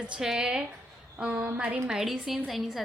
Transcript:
છે મારી મેડિસિન્સ, એની સાથે.